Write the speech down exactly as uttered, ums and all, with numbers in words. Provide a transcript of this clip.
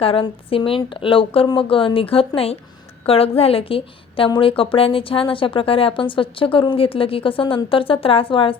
कारण सिमेंट लवकर मग निघत नाही कडक झालं की. त्यामुळे कपड्याने छान अशा प्रकारे आपण स्वच्छ करून घेतलं की कसं नंतरचा त्रास वाच.